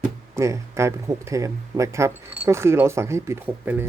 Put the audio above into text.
เนี่ยกลายเป็น 6 แทนนะครับ ก็คือเราสั่งให้ปิด 6 ไปแล้ว